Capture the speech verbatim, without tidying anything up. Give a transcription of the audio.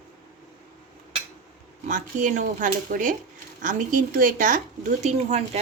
মাখিয়ে নেবো ভালো করে। আমি কিন্তু এটা দু তিন ঘন্টা।